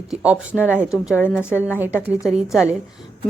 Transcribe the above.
ती ऑप्शनल आहे, तुमच्याकडे नसेल नाही टाकली तरी चालेल.